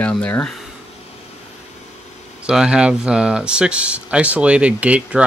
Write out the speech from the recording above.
Down there. So I have 6 isolated gate drive.